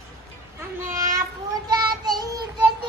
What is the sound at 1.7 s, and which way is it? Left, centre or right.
Child singing, centre.